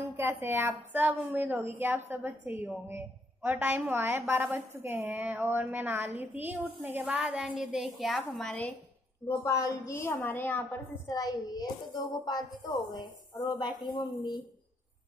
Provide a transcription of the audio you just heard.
कैसे हैं आप सब? उम्मीद होगी कि आप सब अच्छे ही होंगे। और टाइम हुआ है 12 बज चुके हैं और मैं नहा ली थी उठने के बाद। एंड ये देखिए आप हमारे गोपाल जी, हमारे यहाँ पर सिस्टर आई हुई है, तो दो गोपाल जी तो हो गए और वो बैठी मम्मी।